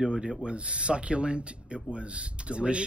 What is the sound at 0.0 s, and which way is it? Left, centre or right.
Speech, right.